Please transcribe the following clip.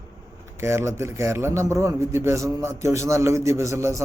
കേരളത്തിൽ കേരളം നമ്പർ 1 വിദ്യാഭ്യാസം, അത്യാവശ്യം നല്ല വിദ്യാഭ്യാസമുള്ള.